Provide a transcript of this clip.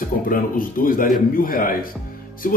Comprando os dois daria R$1.000. Se